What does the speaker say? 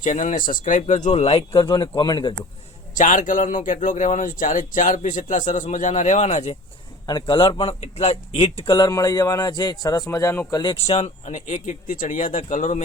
ચેનલને સબસ્ક્રાઇબ કરજો, લાઇક કરજો અને કોમેન્ટ કરજો. ચાર કલરનો કેટલોગ રહેવાનો છે. ચારે ચાર પીસ એટલા સરસ મજાના રહેવાના છે અને કલર પણ એટલા હિટ કલર મળી જવાના છે. સરસ મજાનું કલેક્શન અને એક એકથી ચડિયાતા કલરો.